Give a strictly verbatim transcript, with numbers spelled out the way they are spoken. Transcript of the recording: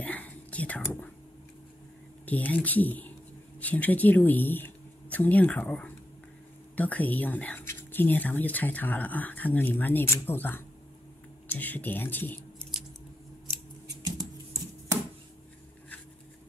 接头、点烟器、行车记录仪、充电口都可以用的。今天咱们就拆它了啊，看看里面内部构造。这是点烟器。